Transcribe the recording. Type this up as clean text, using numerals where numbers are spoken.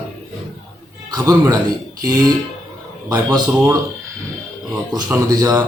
खबर मिळाली की बायपास रोड कृष्णा नदीच्या.